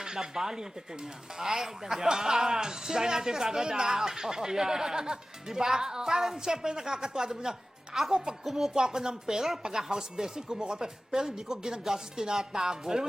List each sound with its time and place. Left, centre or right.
0.0 s a man's voice: centre